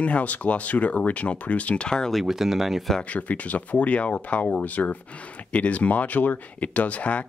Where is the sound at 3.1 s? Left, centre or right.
Left.